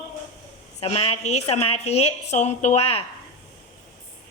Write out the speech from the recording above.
สมาธิสมาธิทรงตัว